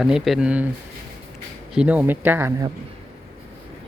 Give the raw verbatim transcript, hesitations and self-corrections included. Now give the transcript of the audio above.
อันนี้เป็น ฮีโน่เมกานะครับ